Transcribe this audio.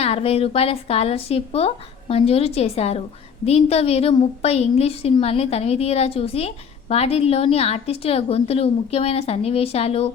60 రూపాయల స్కాలర్షిప్ మంజూరు చేశారు. దీంతో వీరు 30 ఇంగ్లీష్ సినిమాల్ని తనివితీరా చూసి వాటిల్లోని ఆర్టిస్టుల గొంతులు, ముఖ్యమైన సన్నివేశాలు.